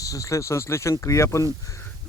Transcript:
संश्लेषण क्रिया पण.